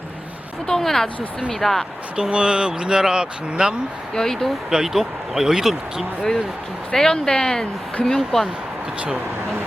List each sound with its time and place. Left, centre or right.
0.7 s speech: centre
2.3 s speech: right
4.1 s speech: centre
4.7 s speech: centre
6.9 s speech: centre